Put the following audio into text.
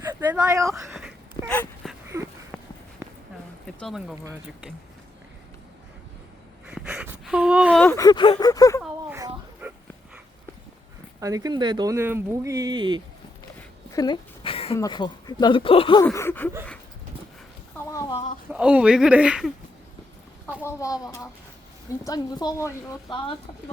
내놔요. 야, 개쩌는 거 보여줄게. 하와와. 하와와. 아니 근데 너는 목이 크네? 겁나 커. 나도 커. 하와와. 어우 왜 그래? 하와와와. 입장 무서워요. 나.